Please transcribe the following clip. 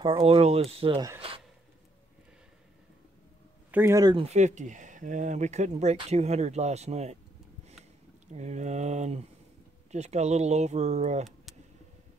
Our oil is 350, and we couldn't break 200 last night. And just got a little over.